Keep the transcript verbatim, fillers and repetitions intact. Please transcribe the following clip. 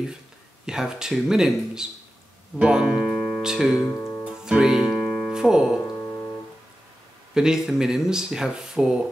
You have two minims. One, two, three, four. Beneath the minims you have four.